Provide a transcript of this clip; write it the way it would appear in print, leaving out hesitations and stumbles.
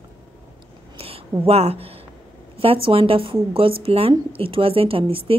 Wow, that's wonderful. God's plan. It wasn't a mistake.